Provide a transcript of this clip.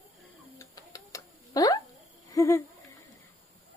Hả?